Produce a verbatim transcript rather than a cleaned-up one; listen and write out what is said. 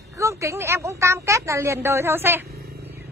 Gương kính thì em cũng cam kết là liền đời theo xe.